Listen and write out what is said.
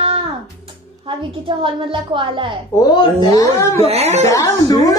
हा विकीच्या हॉल मधला कोआला आहे. ओ damn, damn dude.